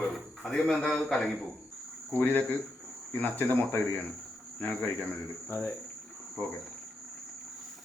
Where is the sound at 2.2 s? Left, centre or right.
Left.